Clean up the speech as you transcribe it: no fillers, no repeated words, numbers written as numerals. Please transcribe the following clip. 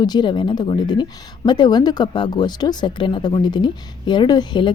ಸೂಜಿ ರವೆನ ತೊಗೊಂಡಿದ್ದೀನಿ. ಮತ್ತು 1 ಕಪ್ ಆಗುವಷ್ಟು ಸಕ್ಕರೆನ ತೊಗೊಂಡಿದ್ದೀನಿ. 2 ಏಲಕ್ಕಿ.